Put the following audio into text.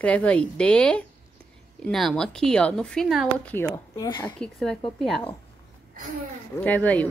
Escreve aí, D. Não, aqui, ó, no final aqui, ó. Aqui que você vai copiar, ó. Escreve aí.